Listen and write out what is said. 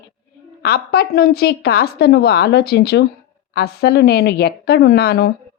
అప్పటి నుంచి కాస్త నువ్వు ఆలోచించు, అస్సలు నేను ఎక్కడున్నాను?